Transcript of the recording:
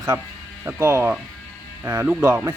ครับ แล้วก็ ลูกดอกไม่